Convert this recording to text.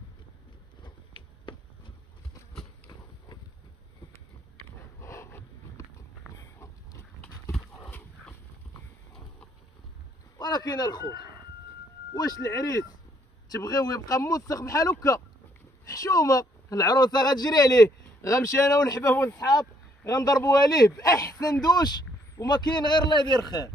ولكن الخوت، واش العريس تبغيو يبقى موسخ بحال هكا؟ حشومه، العروسة غتجري عليه. غنمشي أنا والحباب والصحاب غنضربوها ليه بأحسن دوش، وما كاين غير الله يدير خير.